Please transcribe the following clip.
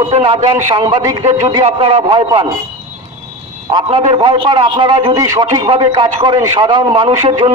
করতে না দেন, সাংবাদিকদের যদি আপনারা ভয় পান, আপনাদের ভয় পান, আপনারা যদি সঠিকভাবে কাজ করেন সাধারণ মানুষের জন্য।